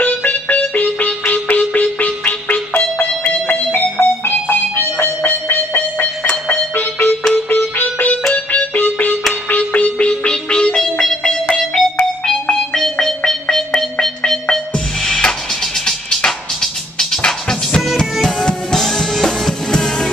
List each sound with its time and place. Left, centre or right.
0.0 s music: left
5.0 s a sound: left
5.7 s music: left
6.2 s music: left
6.5 s music: left
8.3 s music: left
9.8 s music: left; by 11.8 s centre
13.0 s music: centre
17.3 s music: centre
19.7 s music: centre